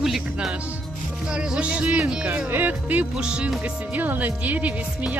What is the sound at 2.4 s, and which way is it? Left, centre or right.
Speech, right.